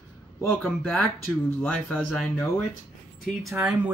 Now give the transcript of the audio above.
Welcome back to Life as I Know It, Tea Time.